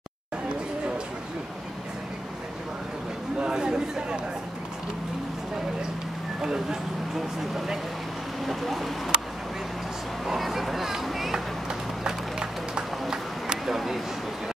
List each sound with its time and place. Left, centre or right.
3.3 s a sound: centre
6.4 s speech: centre
10.2 s speech: centre
12.0 s music: centre
13.1 s run: centre
13.7 s speech: centre